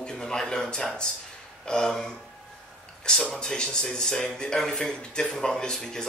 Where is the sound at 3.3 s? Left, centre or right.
Centre.